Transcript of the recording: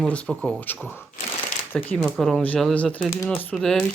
Розпаковочку. Такий макарон взяли за 3,99.